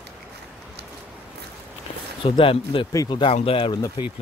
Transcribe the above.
So then the people down there and the people